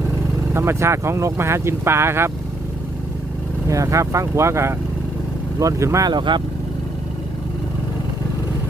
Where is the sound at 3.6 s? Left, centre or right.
Right.